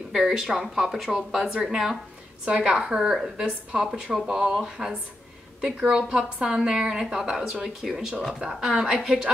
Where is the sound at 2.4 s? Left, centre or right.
Centre.